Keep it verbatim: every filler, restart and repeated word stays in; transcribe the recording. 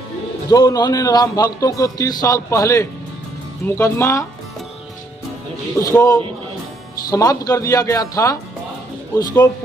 जो उन्होंने राम भक्तों को तीस साल पहले मुकदमा उसको समाप्त कर दिया गया था, उसको।